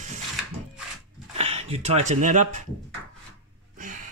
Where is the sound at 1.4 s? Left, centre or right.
Centre.